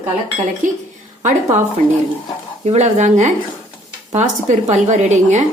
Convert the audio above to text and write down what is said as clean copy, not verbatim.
கலக்கி அடுப்பு ஆஃப் பண்ணிடுங்க. இவ்வளவுதாங்க பாசிப்பருப்பு அல்வா ரெடிங்க.